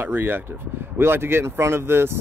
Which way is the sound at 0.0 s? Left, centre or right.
Right.